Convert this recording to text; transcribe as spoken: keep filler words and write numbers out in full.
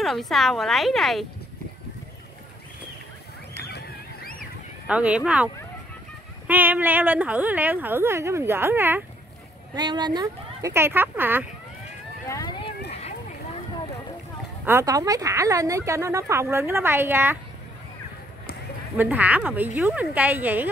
Làm sao mà lấy đây? Tội nghiệp không? Hay em leo lên thử, leo thử rồi cái mình gỡ ra. Leo lên đó, cái cây thấp mà. Dạ, để em thả cái này lên coi được hay không? Ờ, còn mấy thả lên để cho nó nó phồng lên cái nó bay ra. Mình thả mà bị dướng lên cây vậy.